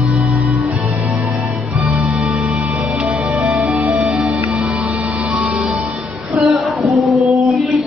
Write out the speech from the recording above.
พระภูมิ